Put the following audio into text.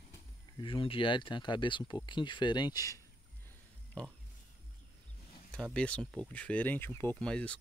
Jundiá, ele tem a cabeça um pouquinho diferente. Ó. Cabeça um pouco diferente, um pouco mais